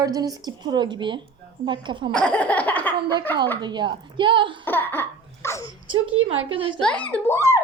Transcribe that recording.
Gördüğünüz ki pro gibi. Bak kafama. Kafamda kaldı ya. Ya. Çok iyiyim arkadaşlar. Ben de bu.